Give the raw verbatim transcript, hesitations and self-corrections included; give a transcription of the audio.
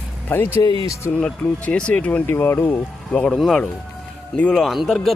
పని చేయిస్తున్నట్లు చేసేటువంటి వాడు ఒకడున్నాడు. నీలో అంతర్గత.